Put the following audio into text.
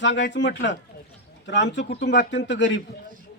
सांगायचं म्हटलं तर आमचं कुटुंब अत्यंत गरीब.